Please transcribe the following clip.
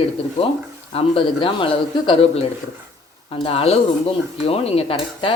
எடுத்திருக்கோம். 50 கிராம் அளவுக்கு கருவேப்பிலை எடுத்திருக்கோம். அந்த அளவு ரொம்ப முக்கியம். நீங்கள் கரெக்டாக.